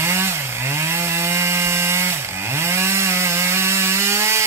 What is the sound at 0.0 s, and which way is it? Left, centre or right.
Chainsaw, right.